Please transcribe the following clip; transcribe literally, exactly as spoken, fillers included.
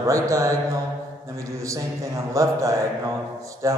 Right diagonal, then we do the same thing on the left diagonal, step.